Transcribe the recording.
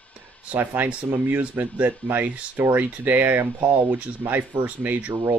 So I find some amusement that my story, Today I Am Paul, which is my first major role